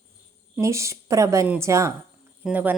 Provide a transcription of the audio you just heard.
നിഷ്പ്രപഞ്ച എന്ന് പറഞ്ഞ.